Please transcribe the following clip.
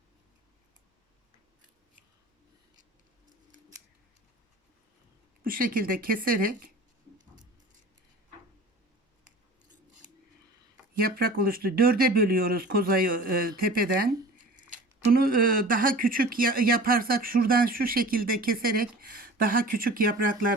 Bu şekilde keserek yaprak oluştu. Dörde bölüyoruz kozayı tepeden. Bunu daha küçük yaparsak şuradan şu şekilde keserek daha küçük yapraklar.